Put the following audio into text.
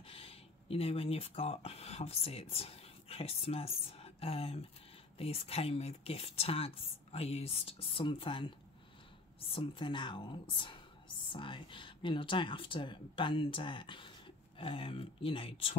You know, when you've got, obviously it's Christmas, these came with gift tags. I used something else. So, I mean, I don't have to bend it, you know,